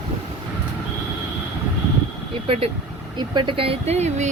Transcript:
ఇప్పటికైతే ఇవి.